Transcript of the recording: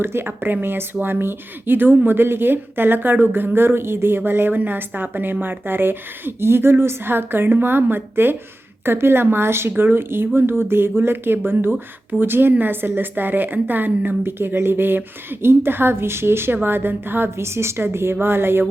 ಮೂರ್ತಿ ಅಪ್ರಮೇಯ ಸ್ವಾಮಿ. ಇದು ಮೊದಲಿಗೆ ತಲಕಾಡು ಗಂಗರು ಈ ದೇವಾಲಯವನ್ನು ಸ್ಥಾಪನೆ ಮಾಡ್ತಾರೆ. ಈಗಲೂ ಸಹ ಕಣ್ವ ಮತ್ತು ಕಪಿಲ ಮಹರ್ಷಿಗಳು ಈ ಒಂದು ದೇಗುಲಕ್ಕೆ ಬಂದು ಪೂಜೆಯನ್ನು ಸಲ್ಲಿಸ್ತಾರೆ ಅಂತ ನಂಬಿಕೆಗಳಿವೆ. ಇಂತಹ ವಿಶೇಷವಾದಂತಹ ವಿಶಿಷ್ಟ ದೇವಾಲಯವು.